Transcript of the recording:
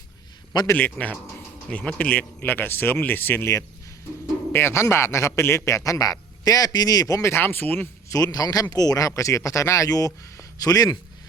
มันเป็นเหล็กนะครับ นี่มันเป็นเหล็กแล้วก็เสริมเหล็กเซนเลส8,000 บาทนะครับ เป็นเหล็ก8,000 บาท แต่ปีนี้ผมไปถามศูนย์ของแทมโกนะครับเกษตรพัฒนาอยู่สุรินทร์